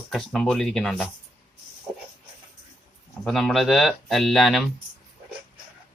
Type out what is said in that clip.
കഷ്ണം പോലെ ഇരിക്കണുണ്ടോ. അപ്പം നമ്മളത് എല്ലാനും.